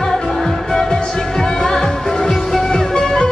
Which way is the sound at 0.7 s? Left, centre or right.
Centre.